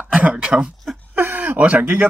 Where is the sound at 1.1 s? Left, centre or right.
Right.